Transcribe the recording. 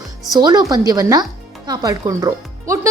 Solo ಪಂದ್ಯವನ್ನ ಕಾಪಾಡಿಕೊಂಡ್ರು.